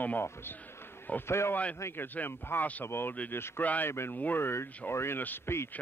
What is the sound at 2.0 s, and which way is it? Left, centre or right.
Speech, left.